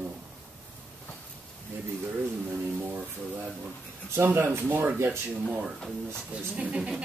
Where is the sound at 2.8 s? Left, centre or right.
Right.